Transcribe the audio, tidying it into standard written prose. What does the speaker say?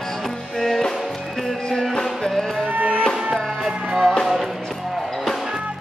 Stupid lives in a very bad part of town.